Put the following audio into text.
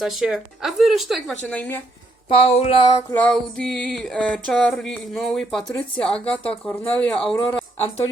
Się. A wy resztę jak macie na imię? Paula, Claudii, Charlie, Inoue, Patrycja, Agata, Cornelia, Aurora, Antoni.